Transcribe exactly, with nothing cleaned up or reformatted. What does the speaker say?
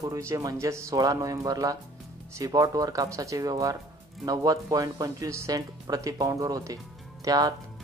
पूर्वीचे म्हणजेच सोळा नोव्हेंबरला सीबॉटवर कापसाचे व्यवहार नव्वद पॉईंट पंचवीस सेंट प्रति पाऊंडवर होते. त्यात.